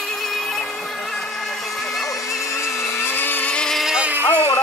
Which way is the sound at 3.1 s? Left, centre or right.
Left.